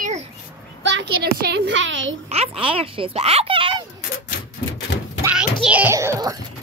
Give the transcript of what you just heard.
Bucket of champagne. That's ashes, but okay. Thank you.